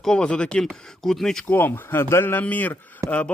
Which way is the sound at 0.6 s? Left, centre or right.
Centre.